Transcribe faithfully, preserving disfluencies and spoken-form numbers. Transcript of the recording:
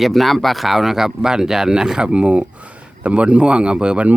เก็บน้ำปลาขาวนะครับ บ้านจันนะครับ หมู่ ตำบลม่วงอำเภอบ้าน